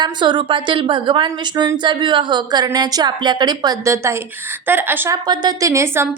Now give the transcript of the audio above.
स्वरूपातील भगवान विष्णूंचा विवाह करण्याची आपल्याकडे पद्धत आहे. तर अशा पद्धतीने.